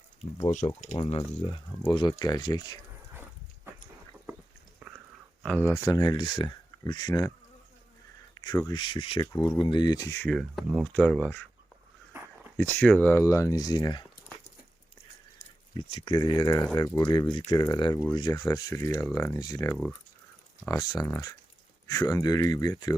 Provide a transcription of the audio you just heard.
Bozok onun adı da. Bozok gelecek. Allah'tan hayırlısı. Üçüne çok iş düşecek. Vurgun da yetişiyor. Muhtar var. Yetişiyorlar Allah'ın izniyle. Gittikleri yere kadar, koruyabildikleri kadar koruyacaklar sürüyü Allah'ın izniyle bu aslanlar. Şu anda ölü gibi yatıyor.